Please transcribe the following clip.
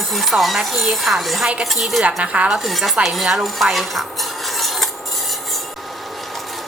1-2 นาทีค่ะ หรือให้กะทิเดือดนะคะ เราถึงจะใส่เนื้อลงไปค่ะ